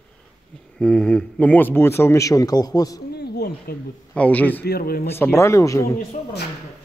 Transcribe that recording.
Угу. Ну, мост будет совмещен колхоз. Ну, вон, как бы. А уже первый макет. Собрали уже? Ну, не собран.